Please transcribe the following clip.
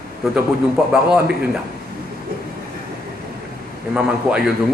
Tuan-tuan pun jumpa bara, ambil genggam. Memang mangkuk ayun sungguh.